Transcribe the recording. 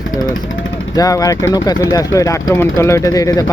যাও, আরেকটা নৌকা চলে আসলো, এটা আক্রমণ করলো, এটাতে।